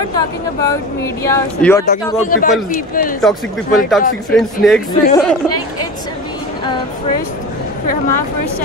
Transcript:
Talking about media or You are talking about people, toxic people, toxic friends, snakes. Like it's been first for हमारा first.